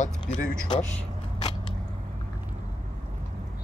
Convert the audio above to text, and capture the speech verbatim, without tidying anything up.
Saat bire üç var.